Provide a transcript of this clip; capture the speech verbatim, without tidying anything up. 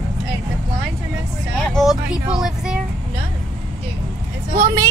And the blinds are messed up. And old people live there? No, dude. It's Well, maybe.